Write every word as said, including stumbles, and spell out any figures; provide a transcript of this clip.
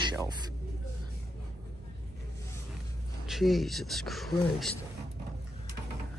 Shelf. Jesus Christ.